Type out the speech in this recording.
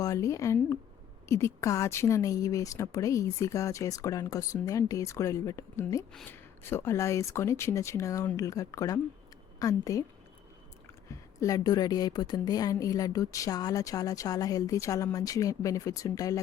And ఇది కాచిన నెయ్యి వేసినప్పుడే ఈజీగా చేసుకోవడానికి వస్తుంది అండ్ టేస్ట్ కూడా ఎలివేట్ అవుతుంది. సో అలా వేసుకొని చిన్న చిన్నగా ఉండలు కట్టుకోవడం అంతే, లడ్డు రెడీ అయిపోతుంది. అండ్ ఈ లడ్డు చాలా చాలా చాలా హెల్తీ, చాలా మంచి బెనిఫిట్స్ ఉంటాయి.